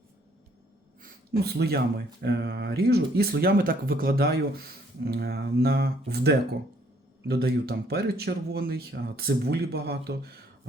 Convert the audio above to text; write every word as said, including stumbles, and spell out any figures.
Ну, слоями е, ріжу і слоями так викладаю е, на в деко. Додаю там перець червоний, цибулі багато.